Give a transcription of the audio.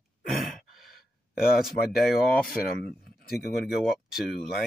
It's my day off, and I'm thinking I'm going to go up to